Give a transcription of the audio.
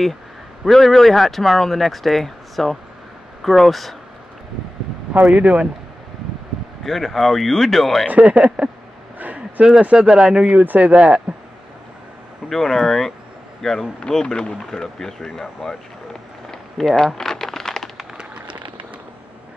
Really, really hot tomorrow and the next day, so gross. How are you doing? Good. How are you doing? As soon as I said that, I knew you would say that. I'm doing all right. Got a little bit of wood cut up yesterday, not much, but Yeah.